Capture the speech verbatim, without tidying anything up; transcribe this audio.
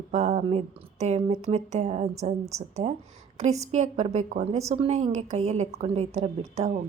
ಮೆತ್ತೆ ಮೆತ್ತ ಮೆತ್ತೆ ಅನ್ಸ ಅನಿಸುತ್ತೆ. ಕ್ರಿಸ್ಪಿಯಾಗಿ ಬರಬೇಕು ಅಂದರೆ ಸುಮ್ಮನೆ ಹೀಗೆ ಕೈಯಲ್ಲಿ ಎತ್ಕೊಂಡು ಈ ಥರ ಬಿಡ್ತಾ ಹೋಗಿ.